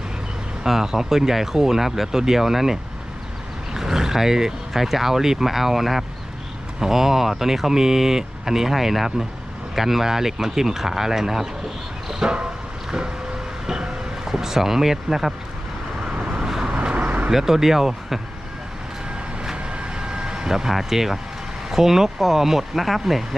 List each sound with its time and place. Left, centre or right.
0.6 s speech: centre
3.8 s speech: centre
12.2 s vehicle: right
13.7 s speech: centre
16.2 s vehicle: centre
16.8 s a sound: right
17.3 s speech: centre
19.5 s vehicle: right; by 21.2 s centre
21.7 s speech: centre